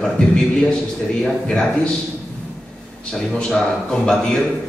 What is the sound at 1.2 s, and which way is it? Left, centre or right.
Speech, centre.